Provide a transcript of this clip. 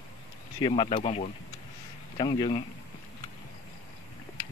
ឈាមបាត់ទៅបងប្អូនអញ្ចឹងយើង។